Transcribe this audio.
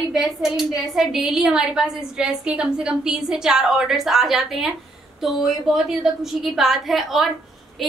Best selling dress है। Daily हमारे पास इस ड्रेस के कम से कम 3 से 4 ऑर्डर्स आ जाते हैं, तो ये बहुत ही ज़्यादा खुशी की बात है। और